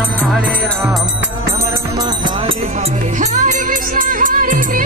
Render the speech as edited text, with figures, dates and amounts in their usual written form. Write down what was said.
Hare Ram, Rama Rama, Hare Hare. Hare Krishna, Hare.